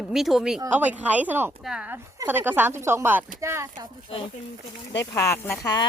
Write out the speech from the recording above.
มีถั่วมีเอาไว้ขายซะน้อง จ้า เท่าไหร่ก็32 บาท จ้า32 ได้ผักนะคะ